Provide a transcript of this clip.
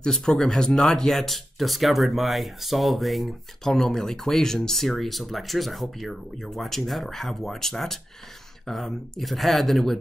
This program has not yet discovered my solving polynomial equation series of lectures. I hope you're watching that or have watched that. If it had, then it would